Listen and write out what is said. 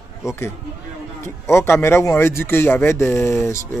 Ok. Hors caméra, vous m'avez dit qu'il y avait des